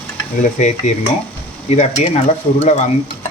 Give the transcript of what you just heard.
இதில் சேர்த்திடணும். இது அப்படியே நல்லா சுருளை.